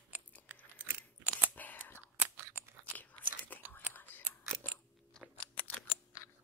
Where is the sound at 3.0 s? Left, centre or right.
Left.